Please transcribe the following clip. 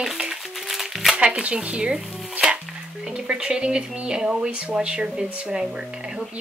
Packaging here. Yeah. Thank you for trading with me. I always watch your vids when I work. I hope you